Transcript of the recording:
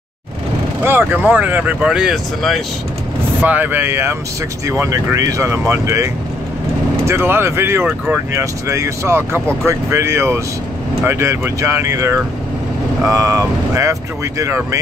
Well, good morning, everybody. It's a nice 5 a.m., 61 degrees on a Monday. Did a lot of video recording yesterday. You saw a couple quick videos I did with Johnny there. After we did our main